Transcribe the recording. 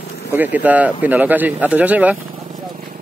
Oke, kita pindah lokasi. Atau sih, Pak?